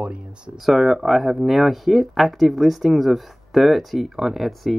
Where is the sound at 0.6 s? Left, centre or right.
Centre.